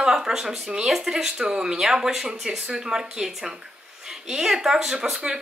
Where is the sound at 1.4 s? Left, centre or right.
Right.